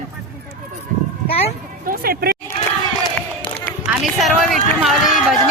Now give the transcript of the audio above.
काय? तो सेपरेट. आम्ही सर्व विठू माऊली भजनी.